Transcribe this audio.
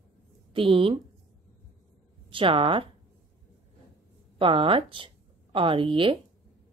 3, 4, 5 और ये।